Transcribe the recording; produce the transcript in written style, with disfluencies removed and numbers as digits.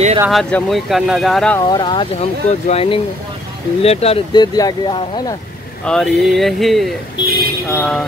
ये रहा जमुई का नज़ारा और आज हमको ज्वाइनिंग लेटर दे दिया गया है ना। और ये यही।